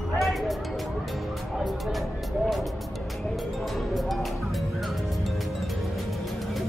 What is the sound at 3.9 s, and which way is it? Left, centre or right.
Speech, centre.